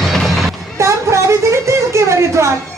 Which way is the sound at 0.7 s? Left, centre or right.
Right.